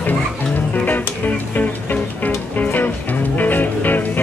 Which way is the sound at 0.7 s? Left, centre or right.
Left.